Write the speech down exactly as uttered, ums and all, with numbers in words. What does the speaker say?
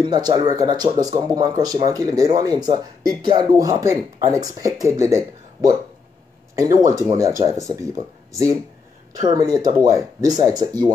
Natural work and a truck just come boom and crush him and kill him. You know what I mean? So it can do happen unexpectedly that. But in the whole thing when I try to say people, Zane, Terminator boy decides that he